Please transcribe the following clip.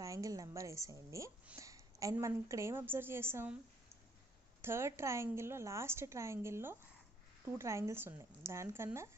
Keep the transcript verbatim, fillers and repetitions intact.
Triangle number వేసేయండి. And మనం ఇక్కడ ఏం అబ్జర్వ్ చేసాం? థర్డ్ ట్రయాంగిల్లో, లాస్ట్ ట్రయాంగిల్లో టూ ట్రయాంగిల్స్ ఉన్నాయి. దానికన్నా.